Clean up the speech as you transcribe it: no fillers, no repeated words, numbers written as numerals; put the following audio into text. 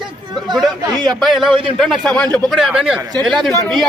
ఇప్పుడు ఈ అబ్బాయి ఎలా పోయి తింటాడు? నాకు సమానం చెప్పు. ఒకటే అబ్బాయిని కాదు. ఎలా తింటాడు? ఈ